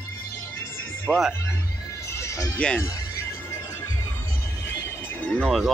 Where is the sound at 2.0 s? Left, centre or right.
Left.